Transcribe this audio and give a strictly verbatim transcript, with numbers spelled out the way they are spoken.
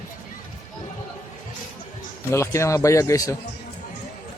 Ang lalaki ng mga bayag, guys, oh.